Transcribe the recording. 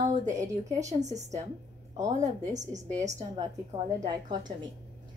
Now the education system, all of this is based on what we call a dichotomy.